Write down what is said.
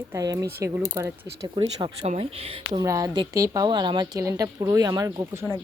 তাই আমি সেগুলো করার চেষ্টা করি সব সময়। তোমরা দেখতেই পাও। আর আমার চ্যানেলটা পুরোই আমার গোপুসোনা।